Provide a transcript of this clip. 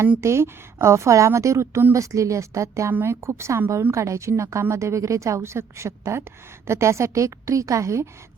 आणि ते फळामध्ये रुतून बसलेली असतात, त्यामुळे खूप सांभाळून काढायची, नखामध्ये वगैरे जाऊ शकतात. तर त्यासाठी एक ट्रिक आहे.